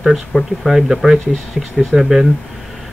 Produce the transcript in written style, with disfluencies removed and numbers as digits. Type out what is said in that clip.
Starts 45, the price is 67.